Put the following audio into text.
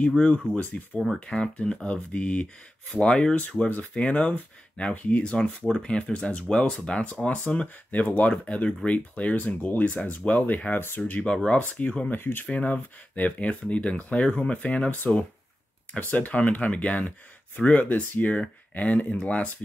Giroux, who was the former captain of the Flyers, who I was a fan of. Now he is on Florida Panthers as well, so that's awesome. They have a lot of other great players and goalies as well. They have Sergei Bobrovsky, who I'm a huge fan of. They have Anthony Duclair, who I'm a fan of. So I've said time and time again throughout this year and in the last